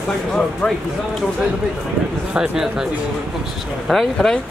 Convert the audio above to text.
5 minuten. Rij, rij.